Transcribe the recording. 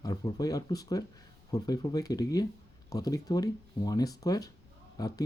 আর 4 pi r2 square, 4 pi 4 pi কেটে গিয়ে কত লিখতে পারি? ওয়ান স্কোয়ার আর তিন।